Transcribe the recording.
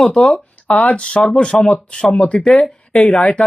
মতো আজ সর্বসম্মতিতে এই রায়টা।